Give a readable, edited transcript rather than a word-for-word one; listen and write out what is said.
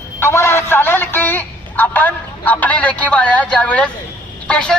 तुम्हाला हे चालेल की आपण आपली लेकी बाळ्या ज्यावेळेस स्टेशन